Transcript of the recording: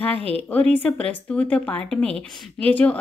है। और इस प्रस्तुत पाठ में ये जो।